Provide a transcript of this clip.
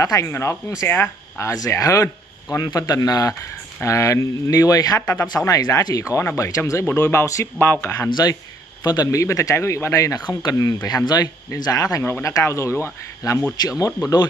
Giá thành của nó cũng sẽ rẻ hơn. Con phân tần Neway H886 này giá chỉ có là 750 một đôi, bao ship bao cả hàn dây. Phân tần Mỹ bên tay trái quý vị bạn đây là không cần phải hàn dây nên giá thành của nó vẫn đã cao rồi đúng không ạ? Là 1,1 triệu một đôi.